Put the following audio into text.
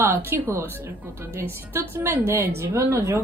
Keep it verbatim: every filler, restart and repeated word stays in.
寄付をすることです。一つ目で自分の上